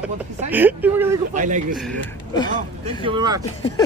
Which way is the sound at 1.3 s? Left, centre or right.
Right.